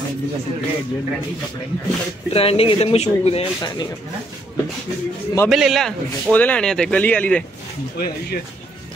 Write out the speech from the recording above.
Trending इत्थै मशूक दे trending. बाबे लेई लै, ओह्दे लैने आ ते गली आह्ली दे।